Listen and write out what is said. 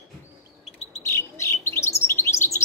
(no speech)